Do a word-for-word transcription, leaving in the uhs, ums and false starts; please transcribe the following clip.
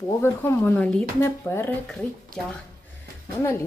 Поверхом монолітне перекриття. Моноліт.